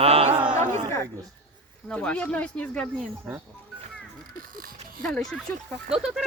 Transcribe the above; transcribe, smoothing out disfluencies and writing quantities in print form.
To nie zgadnie. Czyli No właśnie. jedno jest niezgadnięte. Dalej, szybciutko. No to teraz.